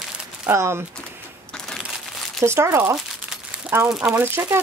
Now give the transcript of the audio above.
To start off, I want to check out